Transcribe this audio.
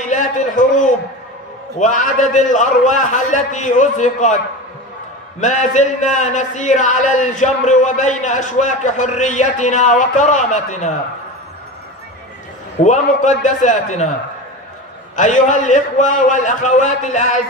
ويلات الحروب وعدد الأرواح التي أزهقت، ما زلنا نسير على الجمر وبين أشواك حريتنا وكرامتنا ومقدساتنا. أيها الإخوة والأخوات الأعزاء.